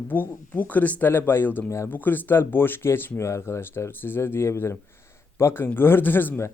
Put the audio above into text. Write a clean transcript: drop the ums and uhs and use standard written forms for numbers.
Bu kristale bayıldım yani. Bu kristal boş geçmiyor arkadaşlar. Size diyebilirim. Bakın gördünüz mü?